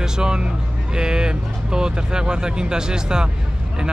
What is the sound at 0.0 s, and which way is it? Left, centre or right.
Speech, centre.